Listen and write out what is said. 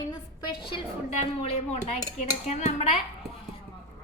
ഇന്ന് സ്പെഷ്യൽ ഫുഡാണ് മോളിയമ്മ ഉണ്ടാക്കിയതൊക്കെ നമ്മുടെ.